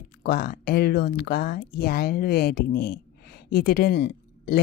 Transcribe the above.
과 엘론과 얄르엘이니 이들은.